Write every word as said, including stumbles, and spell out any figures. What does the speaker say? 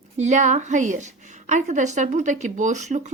La, hayır. Arkadaşlar, buradaki boşluklar